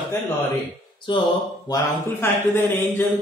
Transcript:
Lorry. So వాళ్ళ uncle factory దగ్గర ఏం జరుగుతుంది?